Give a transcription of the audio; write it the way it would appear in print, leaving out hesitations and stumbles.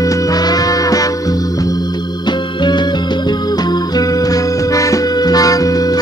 (no speech)